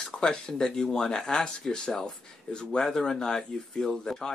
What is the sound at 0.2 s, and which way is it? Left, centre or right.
Speech, centre.